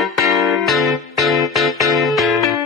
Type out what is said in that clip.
(no speech)